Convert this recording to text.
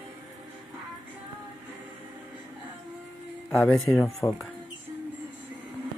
A ver si lo enfoca.